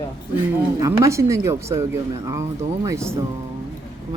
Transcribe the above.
안 맛있는 게 없어 여기 오면. 아, 너무 맛있어.